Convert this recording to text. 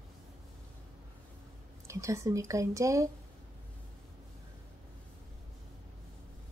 괜찮습니까, 이제?